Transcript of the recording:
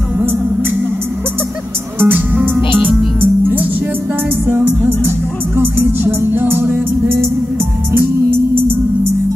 Nếu chia tay sớm hơn có khi chẳng đau đến thế.